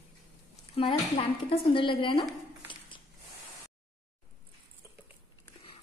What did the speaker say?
हमारा लैम्प कितना सुंदर लग रहा है ना।